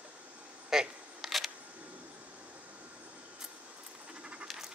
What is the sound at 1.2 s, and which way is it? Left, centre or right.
Single-lens reflex camera, centre.